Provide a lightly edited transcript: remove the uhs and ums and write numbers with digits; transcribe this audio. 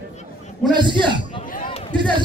Unasikia?